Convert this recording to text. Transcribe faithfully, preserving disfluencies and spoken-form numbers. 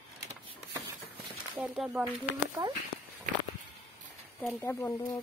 তেন্তে বন্ধুসকল তেন্তে বন্ধু।